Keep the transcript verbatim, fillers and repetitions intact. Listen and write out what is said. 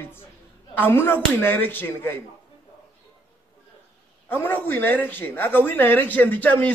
Hamuna kuwina election kaimi, hamuna kuwina election. Akawina election ndiChamisa.